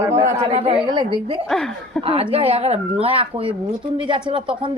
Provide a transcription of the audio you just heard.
হয়ে গেলে দেখবে আজকে নয়া নতুন বীজ ছিল তখন।